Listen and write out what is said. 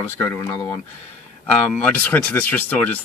I'll just go to another one. I just went to the thrift store just